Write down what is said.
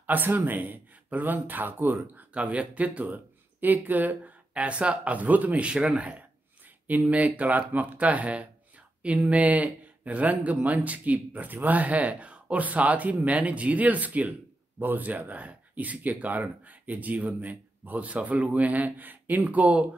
असल में बलवंत ठाकुर का व्यक्तित्व एक ऐसा अद्भुत मिश्रण है। इनमें कलात्मकता है, इनमें रंगमंच की प्रतिभा है और साथ ही मैनेजीरियल स्किल बहुत ज़्यादा है। इसी के कारण ये जीवन में बहुत सफल हुए हैं। इनको।